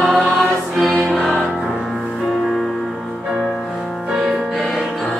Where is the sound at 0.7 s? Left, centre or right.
Centre.